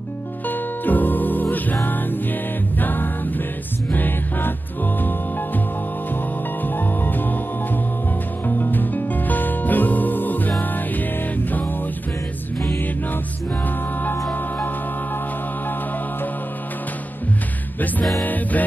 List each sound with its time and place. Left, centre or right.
0.5 s music: left
2.8 s music: left
6.6 s music: left
8.5 s music: left
18.2 s music: left